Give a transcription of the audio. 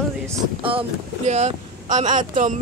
These. Yeah, I'm at the